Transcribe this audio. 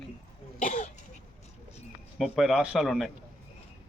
30 రాష్ట్రాలు ఉన్నాయి.